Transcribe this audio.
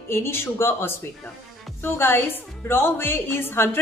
any sugar or sweetener. So guys, raw whey is 100.